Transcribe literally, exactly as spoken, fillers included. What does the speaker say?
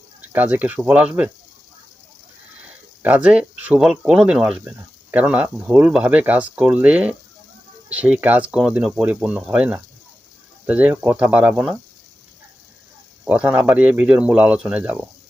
কাজে কি সুফল আসবে? কাজে সুফল কোনোদিনও আসবে না, কেননা ভুলভাবে কাজ করলে সেই কাজ কোনোদিনও পরিপূর্ণ হয় না। তো যাই হোক, কথা বাড়াবো না, কথা না বাড়িয়ে ভিডিওর মূল আলোচনায় যাব।